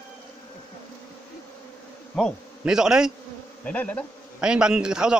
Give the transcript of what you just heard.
Mô. Lấy giọ đây. Lấy đây, lấy đây. Anh Bằng tháo giọ.